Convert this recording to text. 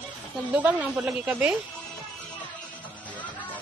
Nagdugang na ang lagi ka, be?